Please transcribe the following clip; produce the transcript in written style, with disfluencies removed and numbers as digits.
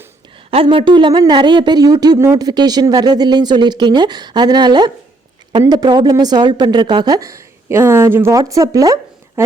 அது மட்டும் இல்லாமல் நிறைய பேர் யூடியூப் நோட்டிஃபிகேஷன் வர்றதில்லைன்னு சொல்லியிருக்கீங்க. அதனால் அந்த ப்ராப்ளமை சால்வ் பண்ணுறதுக்காக வாட்ஸ்அப்பில்.